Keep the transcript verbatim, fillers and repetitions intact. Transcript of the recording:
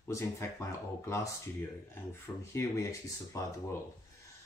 Was in fact my old glass studio, and from here we actually supplied the world.